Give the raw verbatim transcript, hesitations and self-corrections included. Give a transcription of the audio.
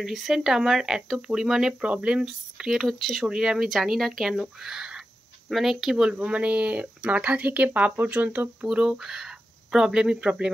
Recent আমার এত পরিমাণে প্রবলেমস ক্রিয়েট হচ্ছে শরীরে, আমি জানি না কেন, মানে কি বলবো, মানে মাথা থেকে পা পর্যন্ত পুরো প্রবলেমই প্রবলেম।